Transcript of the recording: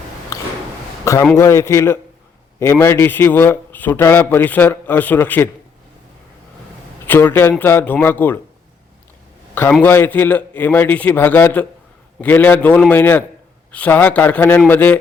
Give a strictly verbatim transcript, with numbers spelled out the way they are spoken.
खामगाव येथील M I D C व सुटाळा परिसर असुरक्षित, चोरट्यांचा धुमाकूळ. खामगाव येथील M I D C भागात गेल्या दोन महिन्यात सहा कारखान्यांमध्ये.